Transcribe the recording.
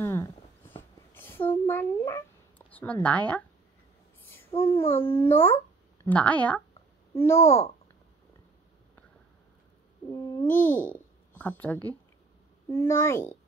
숨었나? 숨었나야? 숨었노? 나야? 노. 니. 갑자기? 너이.